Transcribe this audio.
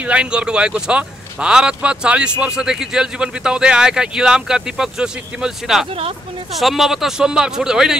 Line गर्नुभएको छ। भारतमा 40 वर्षदेखि जेल जीवन बिताउँदै आएका इलामका दीपक जोशी तिमल्सिना सम्भवतः सोमबार छोड्दै होइन।